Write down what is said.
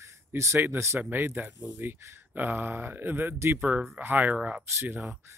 These Satanists that made that movie, the deeper higher ups, you know.